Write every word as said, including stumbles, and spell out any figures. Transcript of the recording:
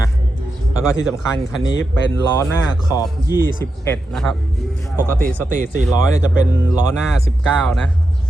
แล้วก็ที่สำคัญคันนี้เป็นล้อหน้าขอบ ยี่สิบเอ็ด นะครับ ปกติStreet สี่ร้อยเนี่ยจะเป็นล้อหน้า สิบเก้า นะ